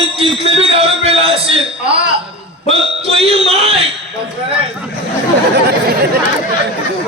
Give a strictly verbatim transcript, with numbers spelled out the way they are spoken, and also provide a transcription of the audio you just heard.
कितले बी दारू पेला असेल, पण तुही माय.